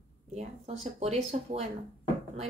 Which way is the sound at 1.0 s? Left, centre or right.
Right.